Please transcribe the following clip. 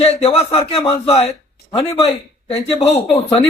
देवासारखे माणसं आहेत. हनीबाई त्यांचे भाऊ सनी.